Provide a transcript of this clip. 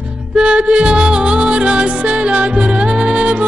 Τέτοια ώρα σε λατρεύω.